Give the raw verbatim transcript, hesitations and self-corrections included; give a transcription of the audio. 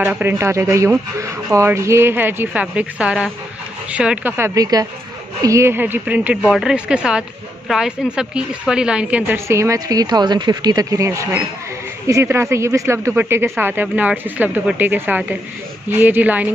Print आ जाएगा यूँ। और ये है जी फैब्रिक, सारा शर्ट का फैब्रिक है। ये है जी प्रिंटेड बॉर्डर इसके साथ। प्राइस इन सब की इस वाली लाइन के अंदर सेम है, three thousand fifty तक की रेंज में है। इसी तरह से ये भी स्लब दुपट्टे के साथ है, बनारसी स्लब दुपट्टे के साथ है। ये जी लाइनिंग।